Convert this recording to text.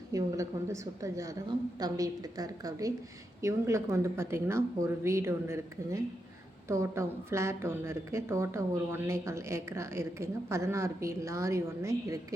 இவங்களுக்கு வந்து சுத்த ஜாதகம். தம்பி இப்படித்தான் இருக்கா அப்படி. இவங்களுக்கு வந்து பார்த்திங்கன்னா ஒரு வீடு ஒன்று இருக்குங்க. தோட்டம் ஃப்ளாட் ஒன்று இருக்குது. தோட்டம் ஒரு 1.25 ஏக்கரா இருக்குங்க. 16 வீல் லாரி ஒன்று இருக்குது.